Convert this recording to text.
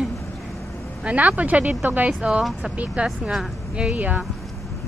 Naa pod siya dito guys oh, sa pikas nga area.